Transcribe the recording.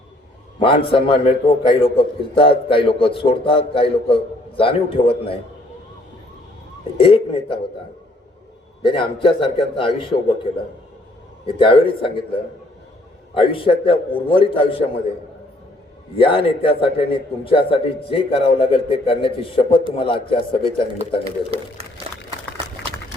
मान सन्मान मिळतो, काही लोक फिरतात, काही लोक सोडतात, काही लोक जाणीव ठेवत नाही. एक नेता होता ज्याने आमच्यासारख्यांचं आयुष्य उभं केलं. मी त्यावेळी सांगितलं, आयुष्यातल्या उर्वरित आयुष्यामध्ये या नेत्यासाठी आणि तुमच्यासाठी जे करावं लागेल ते करण्याची शपथ तुम्हाला आजच्या सभेच्या निमित्ताने देतो.